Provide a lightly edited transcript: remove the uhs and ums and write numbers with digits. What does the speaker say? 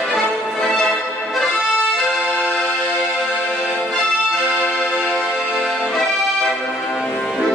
(no speech)